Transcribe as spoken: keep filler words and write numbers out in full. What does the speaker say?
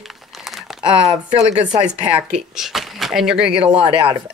Uh, fairly good sized package, and you're gonna get a lot out of it.